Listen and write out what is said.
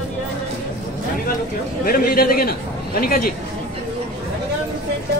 Madam जी इधर देखिए ना, कनिका जी।